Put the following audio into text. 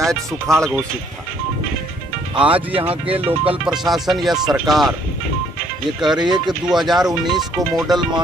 सुखाड़ घोषित था। आज यहाँ के लोकल प्रशासन या सरकार ये कह रही है कि 2019 को मॉडल।